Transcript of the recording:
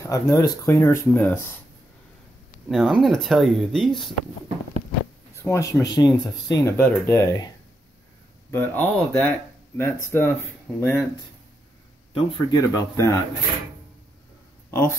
I've noticed cleaners miss. Now I'm going to tell you, these washing machines have seen a better day, but all of that stuff, lint, don't forget about that.